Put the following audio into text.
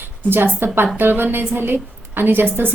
जास्त पातळ पण नाही झाले आणि जास्त.